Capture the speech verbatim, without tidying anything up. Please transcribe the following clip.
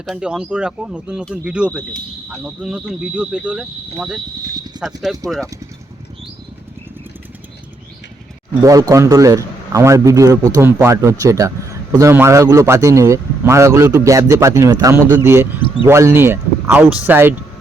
আইকনটি অন করে রাখো নতুন নতুন ভিডিও পেতে। আর নতুন নতুন ভিডিও পেতে হলে তোমাদের সাবস্ক্রাইব করে রাখো। বল কন্ট্রোলের আমার ভিডিওর প্রথম পার্ট হচ্ছে এটা। প্রথমে মার্কাগুলো পাতিয়ে নেবে, মার্কাগুলো একটু গ্যাপ দিয়ে পাতিয়ে নেবে, তার মধ্যে দিয়ে বল নিয়ে আউটসাইড।